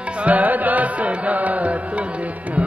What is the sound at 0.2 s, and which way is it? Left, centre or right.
Music, right.